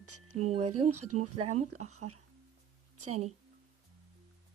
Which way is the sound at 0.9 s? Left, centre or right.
Right.